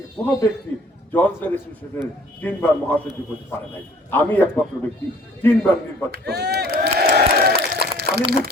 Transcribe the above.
কোনো ব্যক্তি জজ অ্যাসোসিয়েশনের তিনবার মহাসচিব হতে পারে নাই। আমি একমাত্র ব্যক্তি তিনবার নির্বাচিত হয়েছি। আমি।